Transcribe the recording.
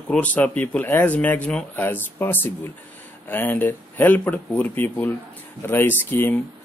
Crores of people as maximum as possible and helped poor people. Rice scheme.